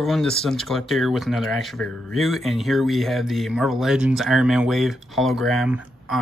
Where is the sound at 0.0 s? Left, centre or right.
Centre.